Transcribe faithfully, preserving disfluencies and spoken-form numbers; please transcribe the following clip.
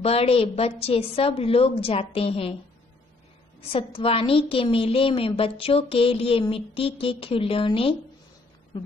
बड़े बच्चे सब लोग जाते हैं। सतवानी के मेले में बच्चों के लिए मिट्टी के खिलौने।